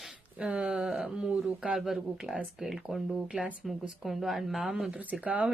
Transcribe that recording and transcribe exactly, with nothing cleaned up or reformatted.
ಆ, ಮೂರು ಕಾಲ್ವರೆಗೂ ಕ್ಲಾಸ್ ಕೇಳ್ಕೊಂಡು, ಕ್ಲಾಸ್ ಮುಗಿಸ್ಕೊಂಡು. ಆ್ಯಂಡ್ ಮ್ಯಾಮ್ ಅಂತೂ ಸಿಕ್ಕಾಪಟ್ಟೆ.